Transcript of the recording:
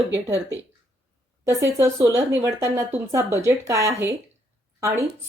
योग्य ठरते. तसेच सोलर निवडताना तुमचा बजेट काय आहे आणि